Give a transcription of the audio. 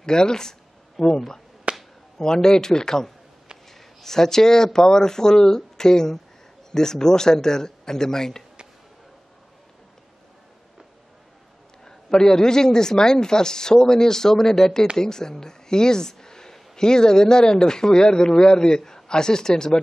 Girl's womb. One day it will come. Such a powerful thing, this brow center and the mind. But you are using this mind for so many, so many dirty things, and he is the winner and we are the assistants. But